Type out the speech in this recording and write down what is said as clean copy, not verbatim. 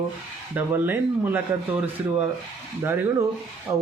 Double line ಮೂಲಕ ತೋರಿಸಿರುವ ದಾರಿಗಳು ಅವು.